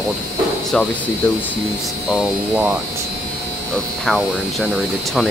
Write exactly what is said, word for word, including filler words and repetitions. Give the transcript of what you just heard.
So obviously those use a lot of power and generate a ton of